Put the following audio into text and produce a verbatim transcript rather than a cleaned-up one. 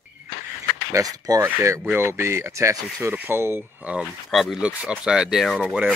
That's the part that will be attaching to the pole. Um, probably looks upside down or whatever.